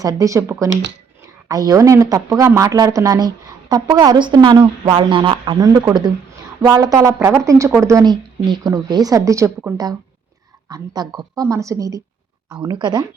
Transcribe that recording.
సర్ది చెప్పుకొని, అయ్యో నేను తప్పుగా మాట్లాడుతున్నానే, తప్పుగా అరుస్తున్నాను, వాళ్ళని అలా అనుండకూడదు, వాళ్ళతో అలా ప్రవర్తించకూడదు అని నీకు నువ్వే సర్ది చెప్పుకుంటావు. అంత గొప్ప మనసు నీది, అవును కదా?